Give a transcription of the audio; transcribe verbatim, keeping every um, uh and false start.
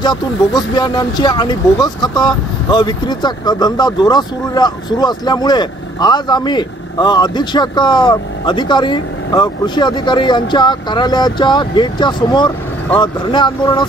राज्यातून बोगस बियाण्यांची आणि बोगस खतं विक्रीचा धंदा जोरात सुरू सुरू असल्यामुळे आज आम्ही अधीक्षक अधिकारी, कृषी अधिकारी यांच्या कार्यालयाच्या गेटच्या समोर धरणे आंदोलनास.